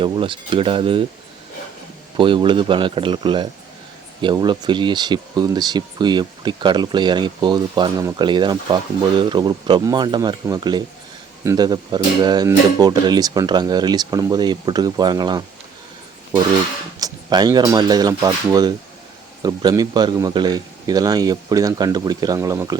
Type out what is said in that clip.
எவ்வளோ ஸ்பீடாக அது போய் விழுது பாருங்கள் கடலுக்குள்ளே. எவ்வளோ பெரிய ஷிப்பு, இந்த ஷிப்பு எப்படி கடலுக்குள்ளே இறங்கி போகுது பாருங்கள் மக்களே. இதெல்லாம் பார்க்கும்போது ரொம்ப பிரம்மாண்டமாக இருக்குது மக்களே. இந்த இதை பாருங்கள், இந்த போட்டை ரிலீஸ் பண்ணுறாங்க. ரிலீஸ் பண்ணும்போது எப்படி இருக்குது பாருங்களாம். ஒரு பயங்கரமாக இல்லை இதெல்லாம் பார்க்கும்போது ஒரு பிரமிப்பாக இருக்குது மக்களே. இதெல்லாம் எப்படி தான் கண்டுபிடிக்கிறாங்களோ மக்களே.